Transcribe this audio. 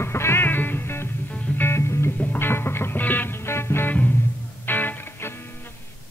(no speech)